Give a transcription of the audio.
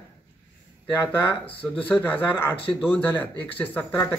त्या आता 67,802 झाल्यात, 117%.